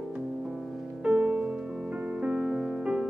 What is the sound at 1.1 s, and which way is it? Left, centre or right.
Music, centre.